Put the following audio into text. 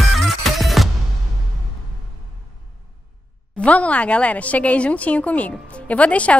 Vamos lá, galera, chega aí juntinho comigo. Eu vou deixar